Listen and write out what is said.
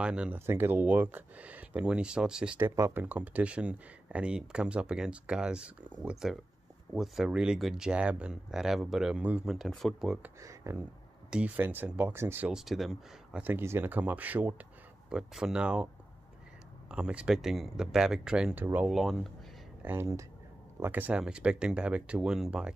And I think it'll work. But when he starts to step up in competition and he comes up against guys with a really good jab and that have a bit of movement and footwork and defense and boxing skills to them, I think he's going to come up short. But for now, I'm expecting the Babic train to roll on. And like I say, I'm expecting Babic to win by